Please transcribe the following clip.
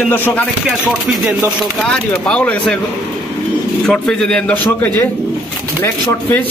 দর্শক আরেক pair short piece দেন দর্শক, আর পাগল হয়ে গেছে। শর্ট পিস দেন দর্শক, এই যে black short piece.